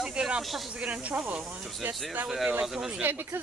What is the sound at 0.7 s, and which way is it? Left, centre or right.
Speech, right.